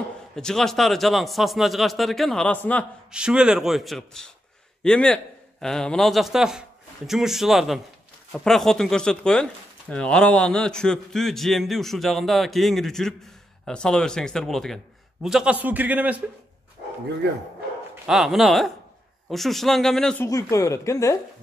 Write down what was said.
Жыгачтары жалаң сосна жыгачтар экен, арасына швеллер коюп чыгыптыр. Эми мына жакта жумушчулардын проходун көрсөтүп коеюн. Арабаны, чөптү, жемди ушул жагында кеңири жүрүп сала берсеңиздер болот экен. Бул жака суу кирген эмеспи? Кирген. А, мына ушул шланга менен суу куюп кое берет экен да.